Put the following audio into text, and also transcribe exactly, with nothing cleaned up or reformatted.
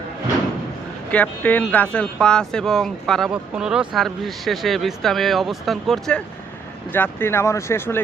Captain Rasel pass এবং পারাবত পনেরো service শেষে বিশ্রামে অবস্থান করছে। যাত্রী নামানো শেষ হলে।